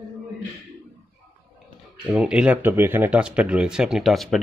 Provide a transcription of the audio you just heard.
এবং এই ল্যাপটপে এখানে টাচপ্যাড রয়েছে, আপনি টাচপ্যাডে।